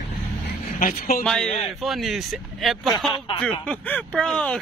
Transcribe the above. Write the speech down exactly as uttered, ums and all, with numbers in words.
I told My you, right? phone is about to broke.